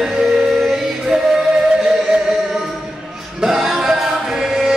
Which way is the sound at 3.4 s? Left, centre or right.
Centre.